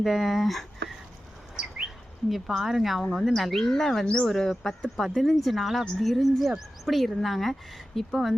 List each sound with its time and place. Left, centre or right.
0.0 s speech: centre
2.3 s speech: centre
3.3 s speech: centre
4.0 s speech: left
4.3 s speech: centre